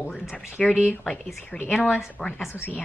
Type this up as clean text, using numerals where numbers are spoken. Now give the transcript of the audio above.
In cybersecurity, like a security analyst or an SOC.